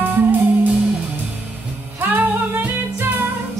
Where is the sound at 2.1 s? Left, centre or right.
Right.